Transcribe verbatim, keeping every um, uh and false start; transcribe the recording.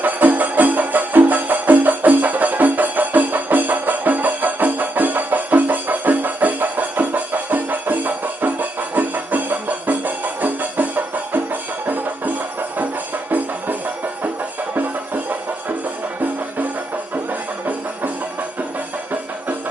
(no speech)